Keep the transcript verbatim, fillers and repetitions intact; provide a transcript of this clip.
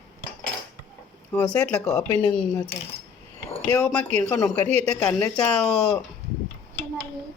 ห่อเสร็จแล้วก็เอาไปนึ่งเนาะเจ้า เดี๋ยวมากิ๋นขนมกะทิด้วยกั๋นนะเจ้า สวัสดี